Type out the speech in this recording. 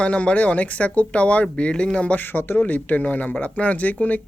6 নম্বরে অনেক স্যাকুপ tower, building number 17, লিফটের 9 নাম্বার। আপনারা যে কোনো